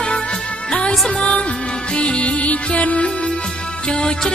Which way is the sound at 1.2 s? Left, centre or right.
Left.